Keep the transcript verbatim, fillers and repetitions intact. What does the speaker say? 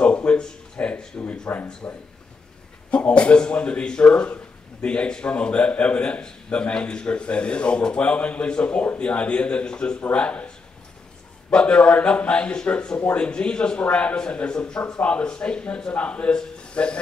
So which text do we translate? On this one, to be sure, the external evidence, the manuscripts that is, overwhelmingly support the idea that it's just Barabbas. But there are enough manuscripts supporting Jesus Barabbas, and there's some church father statements about this that